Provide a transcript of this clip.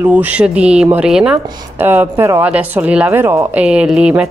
Peluche di Morena, però adesso li laverò e li metterò.